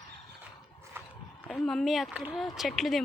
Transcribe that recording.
Mummy అక్కడ చెట్లు.